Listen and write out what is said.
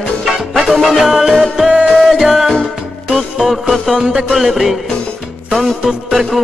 Ay, como me aletean, tus ojos son de colibrí, son tus perfumes.